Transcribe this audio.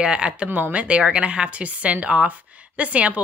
At the moment, they are going to have to send off the sample.